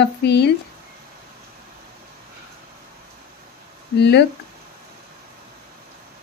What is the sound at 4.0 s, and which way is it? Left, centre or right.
Speech, left.